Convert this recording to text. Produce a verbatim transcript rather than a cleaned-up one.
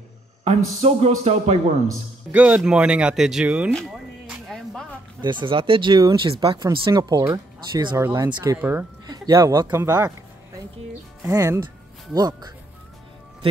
I'm so grossed out by worms. Good morning, Ate June. Morning, I am back. This is Ate June. She's back from Singapore. She's our landscaper. Yeah, welcome back. Thank you. And look,